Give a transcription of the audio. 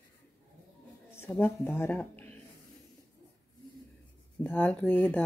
सबक 12। दाल रे।